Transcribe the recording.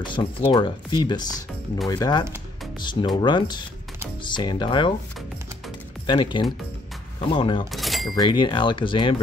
Sunflora, Phoebus, Noibat, Snorunt, Sandile, Fennekin, come on now, Radiant Alakazam.